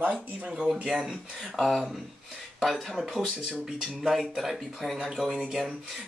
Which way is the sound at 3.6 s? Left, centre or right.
Centre.